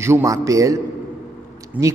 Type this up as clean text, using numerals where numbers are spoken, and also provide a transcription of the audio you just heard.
Je m'appelle.